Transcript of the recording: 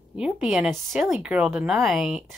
You're being a silly girl tonight.